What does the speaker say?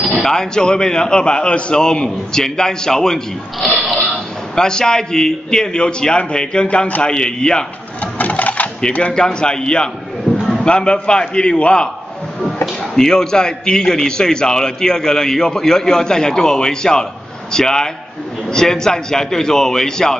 答案就会变成220欧姆。简单小问题。那下一题，电流几安培，跟刚才也一样，也跟刚才一样。Number 5，霹雳5号，你又在第一个你睡着了，第二个呢，你又要站起来对我微笑了，起来，先站起来对着我微笑。